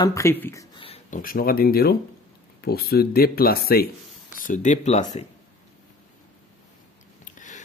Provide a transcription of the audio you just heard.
Un préfixe. Donc شنو غادي نديرو؟ Pour se déplacer, se déplacer.